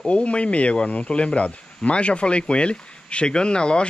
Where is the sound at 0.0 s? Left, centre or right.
Left.